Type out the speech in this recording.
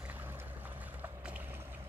(no speech)